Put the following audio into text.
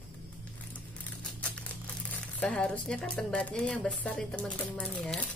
Seharusnya cotton budnya yang besar nih teman-teman ya.